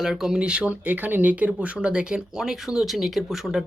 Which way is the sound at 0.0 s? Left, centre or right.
Centre.